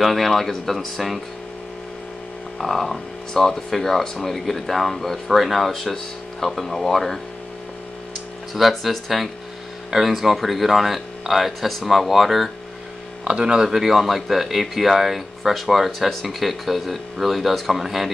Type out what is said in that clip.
The only thing I don't like is it doesn't sink. So I'll have to figure out some way to get it down, but for right now it's just helping my water. So that's this tank. Everything's going pretty good on it. I tested my water. I'll do another video on like the API freshwater testing kit because it really does come in handy.